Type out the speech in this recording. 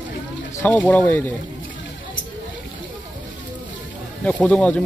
상어 뭐라고 해야 돼? 야, 고등어 좀.